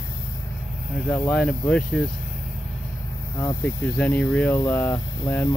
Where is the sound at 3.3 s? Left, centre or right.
Centre.